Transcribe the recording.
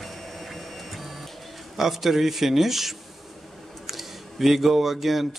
After we finish, we go again